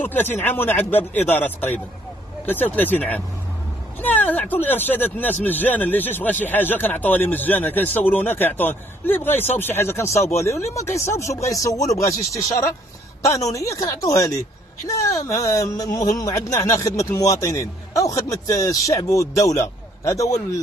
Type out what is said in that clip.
33 عام وأنا عند باب الإدارة تقريبا 33 عام. حنا نعطوا الإرشادات الناس مجانا، اللي جاش بغى شي حاجة كنعطوها ليه مجانا، كيسولونا كيعطونا، اللي بغى يصاوب شي حاجة كنصاوبوها ليه، واللي ما كيصاوبش وبغى يسول وبغى شي استشاره قانونية كنعطوها ليه. حنا عندنا حنا خدمة المواطنين او خدمة الشعب والدولة، هذا هو.